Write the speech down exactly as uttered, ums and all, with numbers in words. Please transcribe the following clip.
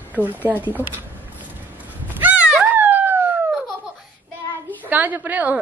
ढूंढते आदि को। कहाँ छुप रहे हो?